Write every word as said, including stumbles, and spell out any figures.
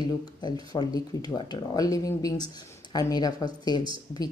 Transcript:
Look for liquid water. All living beings are made up of cells. We.